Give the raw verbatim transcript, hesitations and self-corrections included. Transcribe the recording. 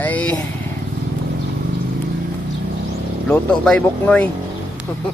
Ay. Luto by Buknoy.